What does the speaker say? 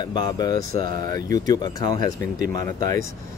Barber's YouTube account has been demonetized.